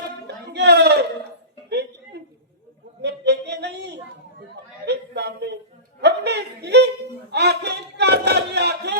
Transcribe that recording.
दंगे हैं, लेकिन उसने देखे नहीं हमारे सामने। हमने इसकी आंखें काट डाली, आंखें।